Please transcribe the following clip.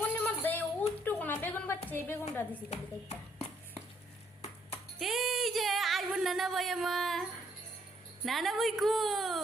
মধ্যে উট্টু কোনা বেগুন বাচ্চা, এই বেগুনটা দিছি খালি কাইটা। এই যে আইব নানা ভাই, আমার নানা ভাই কো।